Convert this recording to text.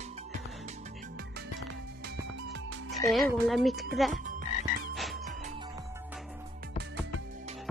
Okay, it won't let me go there.